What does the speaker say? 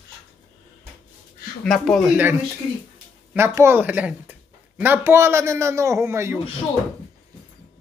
На пол гляньте. На пол гляньте. На пол, а не на ногу мою. Ну що?